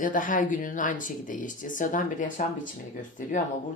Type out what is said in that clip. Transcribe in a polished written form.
Ya da her gününün aynı şekilde geçtiği sıradan bir yaşam biçimini gösteriyor ama burada